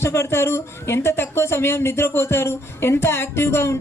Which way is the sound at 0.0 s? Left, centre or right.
Left.